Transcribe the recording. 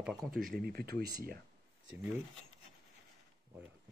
Par contre, je l'ai mis plutôt ici, hein. C'est mieux. Voilà.